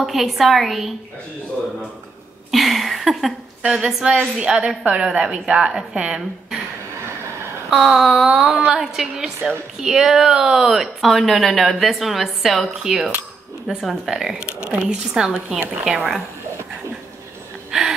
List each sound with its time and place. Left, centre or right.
0.0 s speech: centre
2.5 s speech: centre
3.6 s a woman's voice: centre
7.7 s a woman's voice: centre
14.7 s speech: right
15.1 s a woman's voice: centre
17.6 s a sound: centre